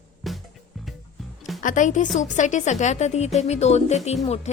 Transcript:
आता इथे सूपसाठी सगळ्यात आधी इथे मी 2 ते 3 मोठे